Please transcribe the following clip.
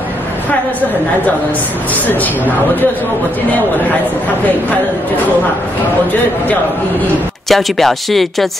快乐是很难找的事情啊！我觉得说，我今天我的孩子他可以快乐的去做话，我觉得比较有意义。教育局表示，这次。